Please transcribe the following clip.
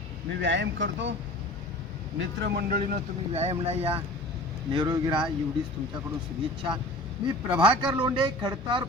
मी व्यायाम करतो. मित्रमंडळीनं, तुम्ही व्यायामला या, निरोगी राहा, एवढीच तुमच्याकडून शुभेच्छा. मी प्रभाकर लोंढे, खडतर.